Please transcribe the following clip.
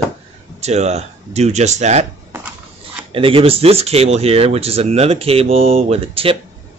to do just that. And they give us this cable here, which is another cable with a tip.